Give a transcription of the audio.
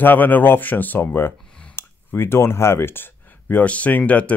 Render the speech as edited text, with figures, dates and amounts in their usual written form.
Have an eruption somewhere. We don't have it. We are seeing that the